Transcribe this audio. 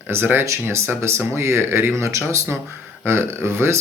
Зречення себе самої рівночасно.